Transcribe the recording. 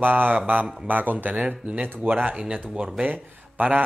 Va a contener Network A y Network B para